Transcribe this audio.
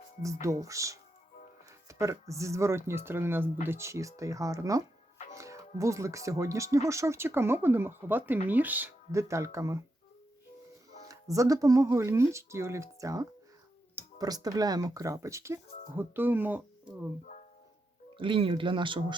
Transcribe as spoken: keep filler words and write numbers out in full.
Вздовж. Тепер зі зворотньої сторони у нас буде чисто і гарно. Вузлик сьогоднішнього шовчика ми будемо ховати між детальками. За допомогою лінійки і олівця проставляємо крапочки, готуємо лінію для нашого.